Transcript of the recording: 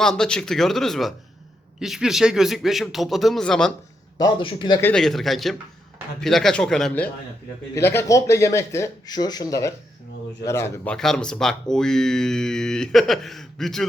Anda çıktı, gördünüz mü? Hiçbir şey gözükmüyor. Şimdi topladığımız zaman daha da şu plakayı da getir kankim. Plaka çok önemli. Aynen, plakayı da Plaka komple yemekti. Şunu da ver. Şunu alacağız. Ver abi, bakar mısın? Bak oy. Bütün